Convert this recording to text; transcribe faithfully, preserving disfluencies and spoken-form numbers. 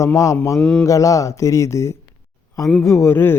மங்கலா தெரியுது. அங்கு ஒரு.